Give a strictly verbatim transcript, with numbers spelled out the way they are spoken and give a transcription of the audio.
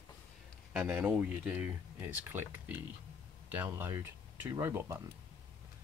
And then all you do is click the download to robot button.